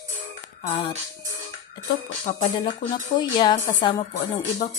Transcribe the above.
At ito po, papadala ko na po yan kasama po ng iba.